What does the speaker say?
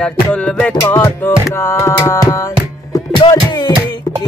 আর চলবে কতকাল? তরি।